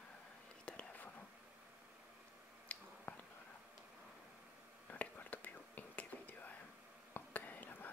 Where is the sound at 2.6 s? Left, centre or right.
Left.